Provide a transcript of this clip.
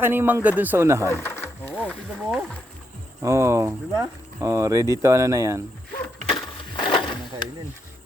Ano yung mangga dun sa unahan? Oo, tignan mo. Oo. Di ba? Oh, ready to ano na yan. Anong kainin?